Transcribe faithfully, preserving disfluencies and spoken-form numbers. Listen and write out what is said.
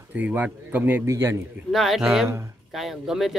તો એ વાત તમે બીજાની કહો. ના, એટલે એમ કાંઈ ગમે.